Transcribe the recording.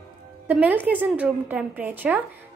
The milk is in room temperature.